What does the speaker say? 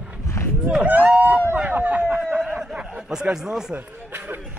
Поскользнулся?